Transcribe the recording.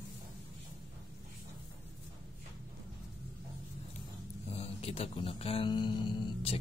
Kita gunakan jack.